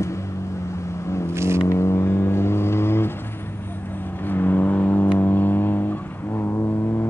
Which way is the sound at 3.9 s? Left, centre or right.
Left.